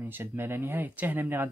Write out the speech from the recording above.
شاد ما لا نهاية، حتى هنا ملي.